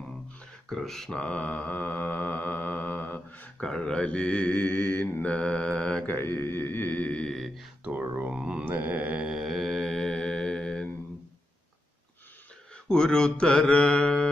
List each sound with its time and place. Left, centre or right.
0.7 s speech: centre
1.1 s mantra: left
3.6 s mantra: centre
6.0 s mantra: left
7.3 s a sound: centre
8.3 s a sound: right
8.6 s mantra: right
9.3 s mantra: centre
9.6 s mantra: centre
12.8 s mantra: centre